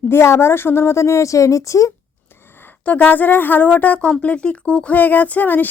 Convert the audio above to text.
দিয়ে আবারও সুন্দর মতো নেড়ে চেড়ে নিচ্ছি। তো গাজরের হালুয়াটা কমপ্লিটলি কুক হয়ে গেছে, মানে।